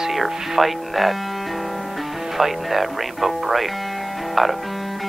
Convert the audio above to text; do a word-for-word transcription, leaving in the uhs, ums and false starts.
See her fighting that, fighting that Rainbow Brite out of.